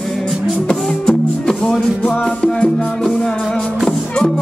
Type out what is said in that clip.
Boricua en la luna.